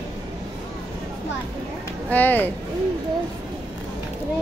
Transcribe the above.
Quatro, né? É. 1, 2, 3.